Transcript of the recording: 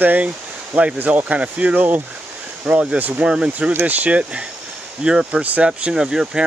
Saying life is all kind of futile. We're all just worming through this shit. Your perception of your parents.